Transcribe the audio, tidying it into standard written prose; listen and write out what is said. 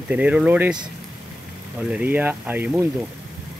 Tener olores, olería a inmundo.